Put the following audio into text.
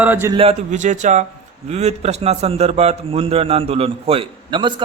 सातारा जिल्ह्यात विजेच्या विविध प्रश्नासंदर्भात मुंधडण आंदोलन होय. नमस्कार.